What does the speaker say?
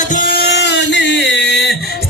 ध्वनी।